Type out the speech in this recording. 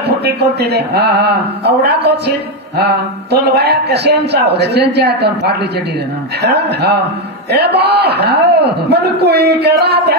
फुटी कोती रे। हा, हा। अवडा को छी। हा। तोन वाया कसेन चाव? कसेन चाय तोन फाटली चड्डी रे ना। हा? हा। ए बा। हा। मन कोई करा